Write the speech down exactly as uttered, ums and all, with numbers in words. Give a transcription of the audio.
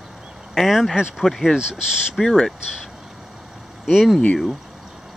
And has put his Spirit in you.